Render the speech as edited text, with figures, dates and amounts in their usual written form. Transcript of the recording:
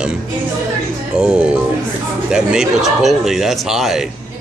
Oh, that maple chipotle, that's high.